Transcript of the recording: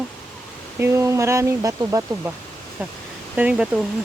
Yung maraming bato-bato ba? Maraming bato.